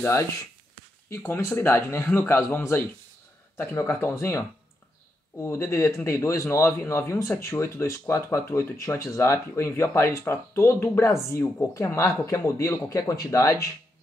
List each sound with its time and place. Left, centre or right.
0.0 s speech: left
11.7 s speech: left